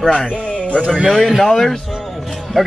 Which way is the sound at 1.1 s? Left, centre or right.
Centre.